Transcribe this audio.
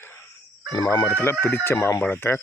அந்த மாமரத்தில் பிடிச்ச மாம்பழத்தை.